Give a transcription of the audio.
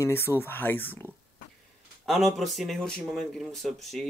Jsou v hajzlu. Ano, prostě nejhorší moment, kdy musel přijít.